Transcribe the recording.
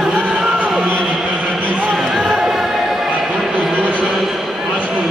Roxo masculino, pesadíssimo. Adulto roxo masculino.